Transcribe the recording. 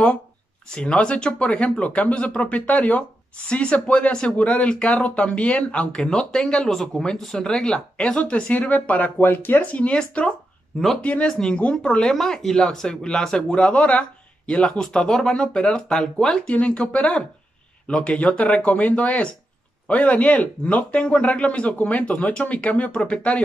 Si no has hecho, por ejemplo, cambios de propietario, sí se puede asegurar el carro también, aunque no tenga los documentos en regla. Eso te sirve para cualquier siniestro, no tienes ningún problema y la aseguradora y el ajustador van a operar tal cual tienen que operar. Lo que yo te recomiendo es, oye Daniel, no tengo en regla mis documentos, no he hecho mi cambio de propietario.